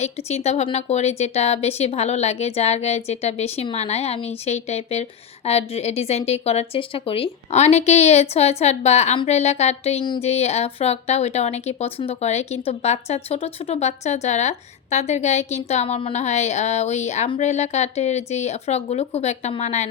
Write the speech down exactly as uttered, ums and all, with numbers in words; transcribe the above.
একটু চিন্তা ভাবনা করে যেটা বেশি ভালো লাগে, যার গায়ে যেটা বেশি মানায়, আমি সেই টাইপের ডিজাইনটাই করার চেষ্টা করি। অনেকেই ছয় ছাট বা আমব্রেলা কাটিং যে ফ্রকটা, ওইটা অনেকেই পছন্দ করে, কিন্তু বাচ্চা, ছোট ছোট বাচ্চা যারা, তাদের গায়ে কিন্তু আমার মনে হয় ওই আমব্রেলা কাটের যে ফ্রকগুলো খুব একটা মানায় না।